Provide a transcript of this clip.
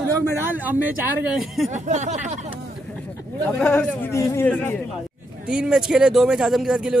लोग में डाल, अब मैच हार गए। 3 मैच खेले, 2 मैच आजम के साथ खेले।